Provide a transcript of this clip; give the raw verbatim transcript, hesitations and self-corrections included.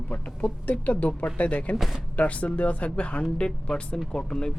দোপাট্টা, প্রত্যেকটা দোপাট্টায় দেখেন টার্সেল দেওয়া থাকবে, হান্ড্রেড পার্সেন্ট কটনের।